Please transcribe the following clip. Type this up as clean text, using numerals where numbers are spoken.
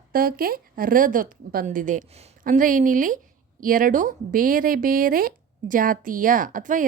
ತಕ್ಕೆ ರ ಬಂದಿದೆ. ಅಂದರೆ ಏನಿಲ್ಲಿ ಎರಡು ಬೇರೆ ಬೇರೆ ಜಾತಿಯ ಅಥವಾ.